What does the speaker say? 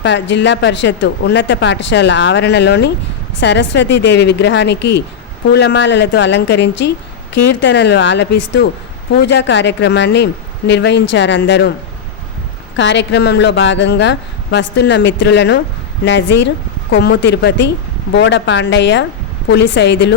జిల్లా పరిషత్తు ఉన్నత పాఠశాల ఆవరణలోని సరస్వతీదేవి విగ్రహానికి పూలమాలలతో అలంకరించి కీర్తనలు ఆలపిస్తూ పూజా కార్యక్రమాన్ని నిర్వహించారందరూ. కార్యక్రమంలో భాగంగా వస్తున్న మిత్రులను నజీర్, కొమ్ము తిరుపతి, బోడ పాండయ్య, పులి సైదులు.